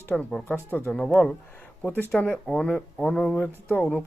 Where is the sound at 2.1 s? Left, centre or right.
Left.